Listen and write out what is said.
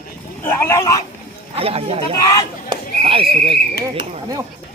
या या या, काय सूरज?